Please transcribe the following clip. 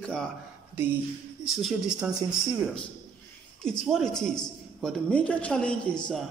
The social distancing serious. It's what it is. But the major challenge is